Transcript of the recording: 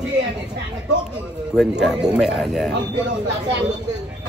Quên cả bố mẹ ở nhà.